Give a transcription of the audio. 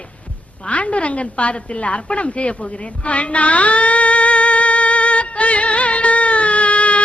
பாண்டுரங்கன் பாதத்தில் அர்ப்பணம் செய்ய போகிறேன். கண்ணா. கண்ணா.